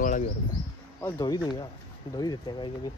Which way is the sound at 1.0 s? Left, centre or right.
Centre.